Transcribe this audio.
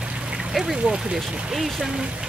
Every world tradition, Asian,